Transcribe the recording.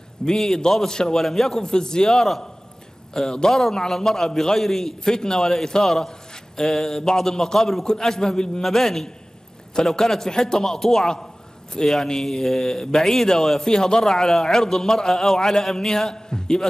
بالضوابط الشرعية، ولم يكن في الزيارة ضرر على المرأة بغير فتنة ولا إثارة. بعض المقابر بيكون أشبه بالمباني، فلو كانت في حتة مقطوعة يعني بعيدة وفيها ضرر على عرض المرأة أو على أمنها يبقى.